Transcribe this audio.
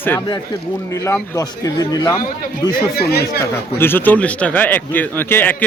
আমি আজকে গুড় নিলাম, 10 কেজি নিলাম, 240 টাকা করে। 240 টাকা এক।